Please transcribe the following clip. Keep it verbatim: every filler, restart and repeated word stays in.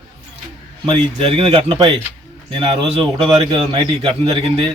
మరి ఈ జరిగిన ఘటనపై నేను ఆ రోజు ఒకటో తారీఖు నైట్ ఈ ఘటన జరిగింది.